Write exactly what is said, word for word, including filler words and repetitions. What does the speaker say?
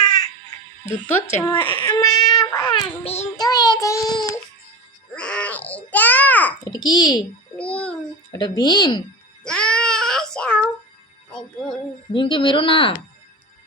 দুধ হচ্ছে। এটা কি? এটা ভীম। ভীমকে মেরো না।